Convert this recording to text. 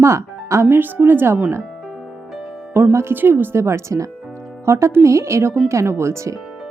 মা, আমি আর স্কুলে যাব না। ওর মা কিছুই বুঝতে পারছে না, হঠাৎ মেয়ে এরকম কেন বলছে।